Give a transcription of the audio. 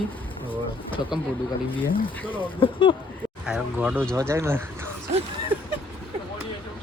ચોકમ પોડું કરી દઈએ. આ ગોડો જો જાય ને.